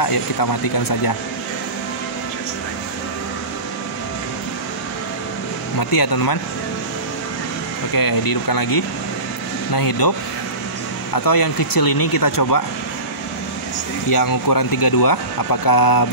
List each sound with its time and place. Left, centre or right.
0.0 s speech: left
5.8 s speech: left
7.9 s speech: left
11.1 s speech: left
14.1 s speech: left